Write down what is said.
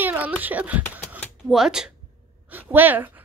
On the ship. What? Where?